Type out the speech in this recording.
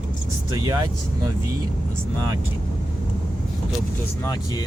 Стоять нові знаки. Тобто знаки.